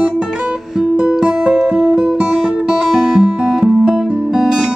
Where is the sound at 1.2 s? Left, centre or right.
Centre.